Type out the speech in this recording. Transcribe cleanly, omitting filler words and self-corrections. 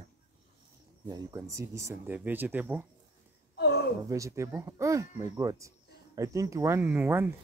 Yeah, you can see this and the vegetable. Vegetable. Oh my God. I think one.